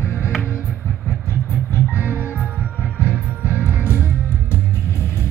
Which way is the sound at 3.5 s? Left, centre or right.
Left.